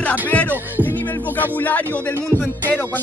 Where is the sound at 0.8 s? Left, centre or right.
Left.